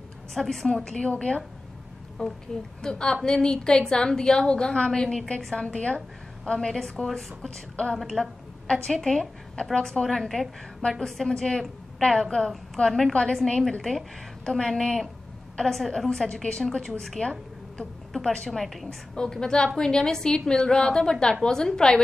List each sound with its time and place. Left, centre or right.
0.3 s a woman's voice: centre
0.8 s a woman's voice: centre
17.2 s a sound: centre
18.2 s a woman's voice: centre
18.5 s a woman's voice: centre